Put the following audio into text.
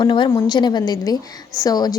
1 hour ಮುಂಚೆನೇ ಬಂದಿದ್ವಿ. So.